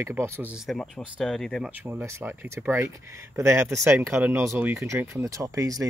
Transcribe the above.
Bigger bottles is they're much more sturdy, they're much more less likely to break, but they have the same kind of nozzle. You can drink from the top easily.